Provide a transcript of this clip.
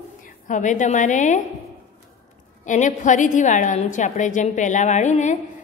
હવે તમારે એને ફરીથી વાળવાનું છે. આપણે જેમ પહેલાં વાળ્યું ને.